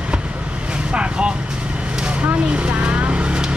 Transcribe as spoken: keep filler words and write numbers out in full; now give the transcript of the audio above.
两百块。欢迎。